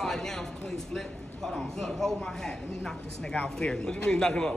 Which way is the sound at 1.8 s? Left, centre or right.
Centre.